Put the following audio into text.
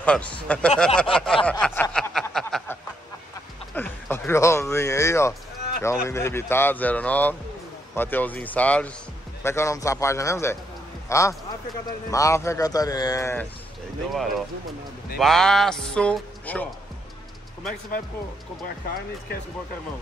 Olha o Joãozinho aí, ó. Joãozinho de Rebitado, 09. Mateuzinho Salles. Como é que é o nome dessa página mesmo, Zé? Hã? Máfia Catarinense. Máfia Catarinense. Aí deu valor. Baço. Show. Como é que você vai comprar carne e esquece de comprar carvão?